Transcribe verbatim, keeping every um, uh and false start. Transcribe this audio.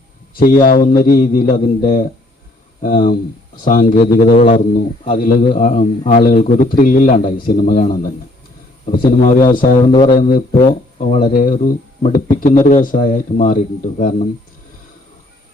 ചെയ്യാവുന്ന രീതിയിൽ അതിന്റെ ആം, സാങ്കേതികത വളർന്നു. അതിൽ ആളുകൾക്കൊരു ത്രില്ലില്ലാണ്ടായി സിനിമ കാണാൻ തന്നെ. അപ്പോൾ സിനിമാ വ്യവസായം എന്ന് പറയുന്നത് ഇപ്പോൾ വളരെ ഒരു മടുപ്പിക്കുന്നൊരു വ്യവസായമായിട്ട് മാറിയിട്ടുണ്ട്. കാരണം.